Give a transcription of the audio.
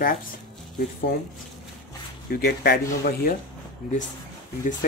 Straps with foam. You get padding over here in this.